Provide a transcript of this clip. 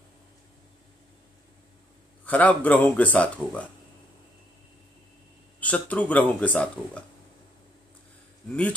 खराब ग्रहों के साथ होगा, शत्रु ग्रहों के साथ होगा, नीच।